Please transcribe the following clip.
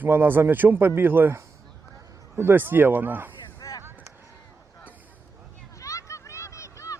Вона за м'ячом побігла. Ну, десь є вона.